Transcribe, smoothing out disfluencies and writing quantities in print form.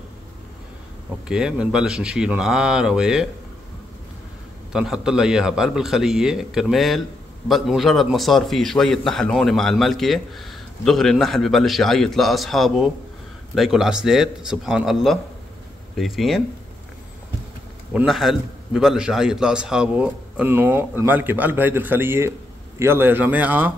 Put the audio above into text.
Okay، بنبلش نشيلهم على رواق تنحط لها إياها بقلب الخلية، كرمال بمجرد ما صار في شوية نحل هون مع الملكة دغري النحل ببلش يعيط لأصحابه. ليكوا العسلات سبحان الله، شايفين؟ والنحل ببلش يعيط لأصحابه انه الملكة بقلب هيدي الخلية، يلا يا جماعة.